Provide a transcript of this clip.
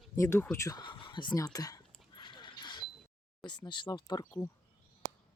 Іду, хочу зняти. Ось знайшла в парку.